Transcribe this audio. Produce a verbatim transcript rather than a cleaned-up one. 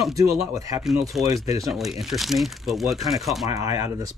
I don't do a lot with Happy Meal toys. They just don't really interest me. But what kind of caught my eye out of this